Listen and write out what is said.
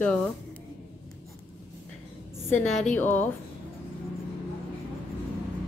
The scenery of.